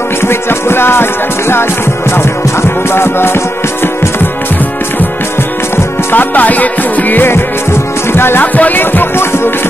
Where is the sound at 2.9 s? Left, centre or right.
Left.